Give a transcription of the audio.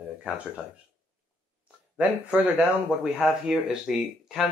cancer types. Then further down, what we have here is the